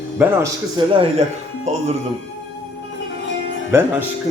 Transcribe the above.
Ben aşkı sela ile kaldırdım. Ben aşkın.